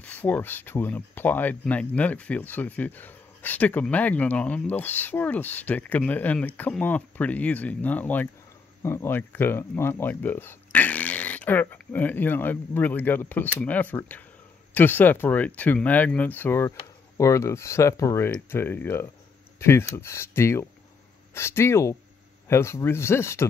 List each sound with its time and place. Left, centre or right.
0.0 s speech: centre